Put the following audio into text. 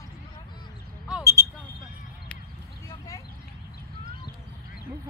Oh, it's on. Is he okay?